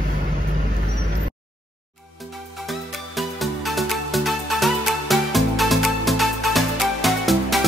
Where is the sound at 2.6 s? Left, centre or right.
Centre.